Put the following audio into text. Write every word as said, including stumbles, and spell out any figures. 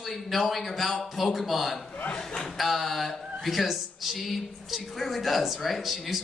Knowing about Pokemon, uh, because she she clearly does, right? She knew.